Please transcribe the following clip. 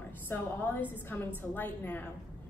So all this is coming to light now.